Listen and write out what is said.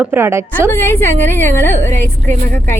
പ്രോഡക്ട്സും. Guys, അങ്ങനെ ഞങ്ങൾ ഒരു ഐസ്ക്രീമൊക്കെ.